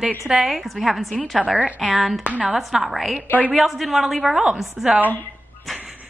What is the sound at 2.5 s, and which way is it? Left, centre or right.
A woman's voice, centre.